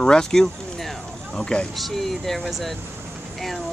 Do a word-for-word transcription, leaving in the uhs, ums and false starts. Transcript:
Rescue? No. Okay. She, there was an animal.